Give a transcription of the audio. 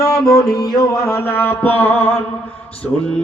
নমনীয় আলাপন।